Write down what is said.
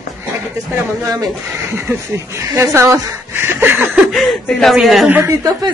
Aquí te esperamos nuevamente. Sí, ya estamos de caminar. Un poquito, pues.